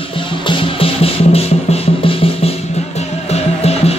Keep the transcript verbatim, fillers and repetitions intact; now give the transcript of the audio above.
(no speech)